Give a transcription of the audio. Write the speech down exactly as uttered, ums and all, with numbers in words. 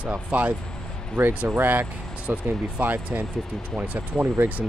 Uh, five rigs a rack, so it's gonna be five, ten, fifteen, twenty. So I have twenty rigs in.